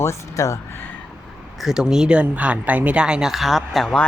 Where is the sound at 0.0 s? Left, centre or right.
Left.